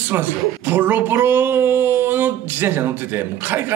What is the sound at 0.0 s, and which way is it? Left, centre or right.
Speech, right.